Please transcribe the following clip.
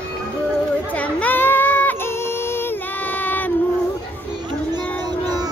Gautama et l'amour.